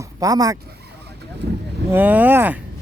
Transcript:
ป๋าหมัก เออ